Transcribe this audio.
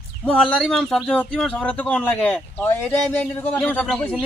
মহল্লার ইমাম সব যে ইমাম সব তো কোন লাগে। এটা আমি এনে ইমাম সাহেব কইছিলি।